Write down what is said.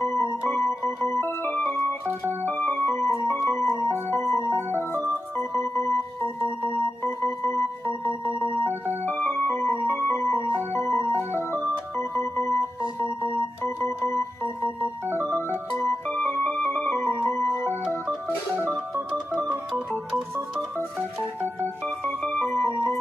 (no speech)